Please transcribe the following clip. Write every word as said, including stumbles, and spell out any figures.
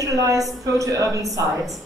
Centralized proto-urban sites.